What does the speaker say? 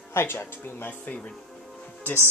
Hijacked being my favorite.